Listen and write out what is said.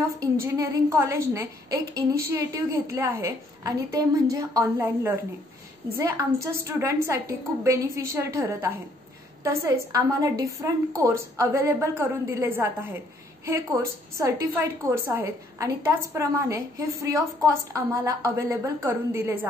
Of engineering कॉलेजने एक initiative घेतले आहे आणि ते म्हणजे ऑनलाईन लर्निंग, जे आमच्या स्टुडंटसाठी खूप बेनिफिशियल ठरत आहे. तसेच आम्हाला different course available करून दिले जात आहेत. हे course certified course आहेत आणि त्याचप्रमाणे हे free of cost आम्हाला अवेलेबल करून दिले जात.